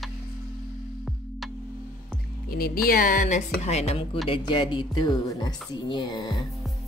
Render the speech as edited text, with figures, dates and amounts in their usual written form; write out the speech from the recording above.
Ini dia nasi Hainamku udah jadi tuh nasinya.